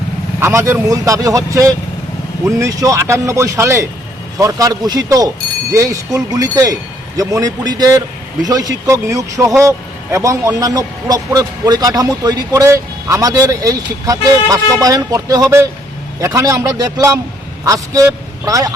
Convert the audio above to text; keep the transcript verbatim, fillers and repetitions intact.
আমাদের মূল দাবি হচ্ছে, উনিশশো আটানব্বই সালে সরকার ঘোষিত যে স্কুলগুলিতে যে মণিপুরীদের বিষয় শিক্ষক নিয়োগ সহ এবং অন্যান্য পুরোপুরি পরিকাঠামো তৈরি করে আমাদের এই শিক্ষাকে বাস্তবায়ন করতে হবে। এখানে আমরা দেখলাম আজকে প্রায়।